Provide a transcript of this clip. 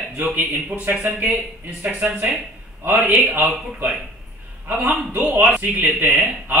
जो कि input section के इंस्ट्रक्शंस हैं, और एक आउटपुट कॉइल। अब हम दो और सीख लेते हैं।